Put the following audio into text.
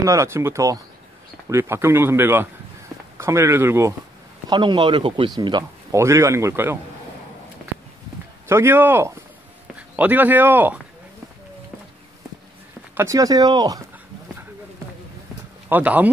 날 아침부터 우리 박경종 선배가 카메라를 들고 한옥마을을 걷고 있습니다. 어딜 가는 걸까요? 저기요! 어디 가세요? 같이 가세요. 아, 나무.